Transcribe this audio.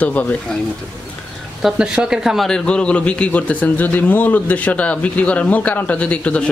পাবে। হ্যাঁ, এই মুহূর্তে পাবে। তো আপনার শখের খামারের গরুগুলো বিক্রি করতেছেন, যদি মূল উদ্দেশ্যটা, বিক্রি করার মূল কারণটা যদি একটু দর্শক।